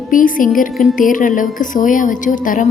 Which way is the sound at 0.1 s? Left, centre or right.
Left.